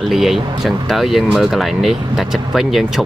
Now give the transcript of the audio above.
លាយអញ្ចឹងទៅយើងមើលកន្លែងនេះតែចិត្តពេញយើងឈប់។